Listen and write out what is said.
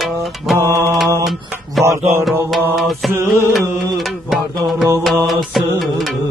Bakmam. Vardar Ovası, Vardar Ovası.